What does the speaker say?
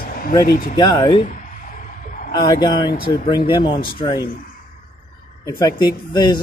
ready to go are going to bring them on stream. In fact, there's